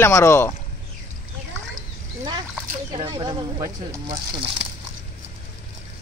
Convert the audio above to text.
আরো। না। বাচ্চা।